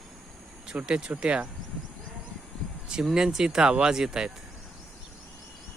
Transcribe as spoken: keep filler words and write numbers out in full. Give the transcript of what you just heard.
छोट्या छोट्या चिमण्यांचे इथं आवाज येत आहेत.